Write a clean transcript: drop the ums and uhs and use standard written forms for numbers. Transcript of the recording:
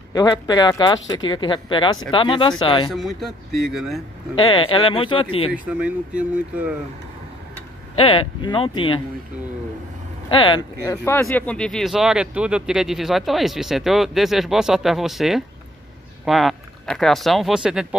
Eu recuperei a caixa, você queria que recuperasse, tá, manda saia. Essa caixa é muito antiga, né? É, ela é muito antiga. Que fez também não tinha muita... É, não tinha. Muito... É, fazia com divisória, tudo, eu tirei divisória. Então é isso, Vicente. Eu desejo boa sorte para você com a criação. Você dentro de